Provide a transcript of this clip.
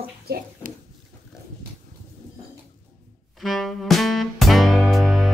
6 7.